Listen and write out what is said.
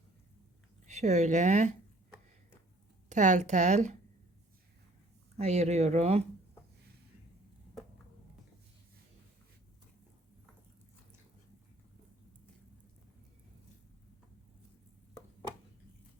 Şöyle tel tel ayırıyorum.